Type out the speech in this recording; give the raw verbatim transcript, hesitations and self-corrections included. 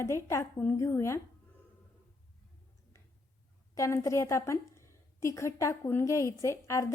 टाकून घेऊया. त्यानंतर यात आपण तिखट टाकून घ्यायचे. अर्धा.